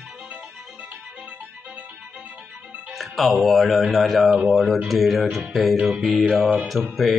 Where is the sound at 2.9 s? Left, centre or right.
Centre.